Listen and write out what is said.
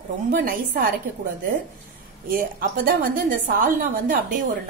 ரொம்ப நைஸா அரைக்க கூடாது. அப்பதான் வந்து இந்த சால்னா வந்து அப்படியே ஒரு